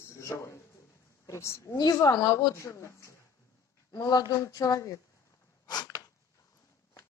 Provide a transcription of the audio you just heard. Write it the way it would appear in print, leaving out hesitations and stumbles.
Не вам, а вот молодому человеку.